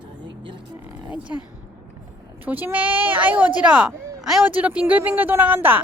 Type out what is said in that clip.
이렇게. 자, 조심해. 아유 어지러. 아유 어지러. 빙글빙글 돌아간다.